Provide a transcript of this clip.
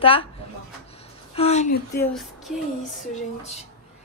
Tá? Ai, meu Deus, que isso, gente.